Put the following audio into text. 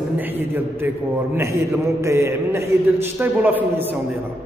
من ناحية ديال الديكور، من ناحية ديال الموقع، من ناحية ديال التشطيب و la finition ديالها.